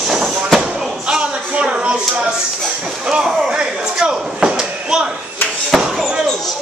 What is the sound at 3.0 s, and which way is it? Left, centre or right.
Slam, centre.